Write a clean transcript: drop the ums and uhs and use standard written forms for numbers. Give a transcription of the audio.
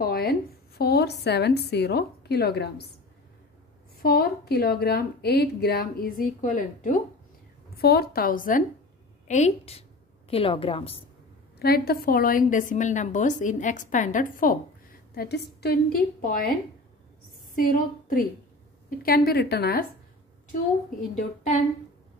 470 kilograms. 4 kilogram 8 gram is equal to 4008 kilograms. Write the following decimal numbers in expanded form. That is 20.03. It can be written as 2 into 10.